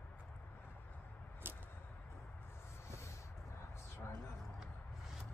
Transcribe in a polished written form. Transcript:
Let's try another one.